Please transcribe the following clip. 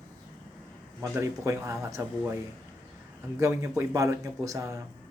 Madali po kayong angat sa buhay. Ang gawin nyo po, ibalot nyo po sa